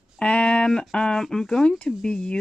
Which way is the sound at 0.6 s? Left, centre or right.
Centre.